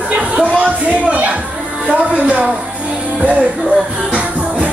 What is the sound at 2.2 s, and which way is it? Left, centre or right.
A woman's voice, right.